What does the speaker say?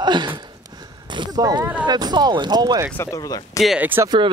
It's solid. It's solid whole way except over there. Yeah, except for over